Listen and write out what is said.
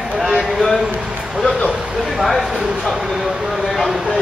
Lebih baik suruh.